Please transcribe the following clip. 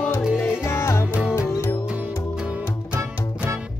Le llamo yo.